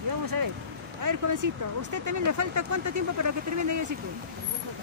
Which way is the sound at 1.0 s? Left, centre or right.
Right.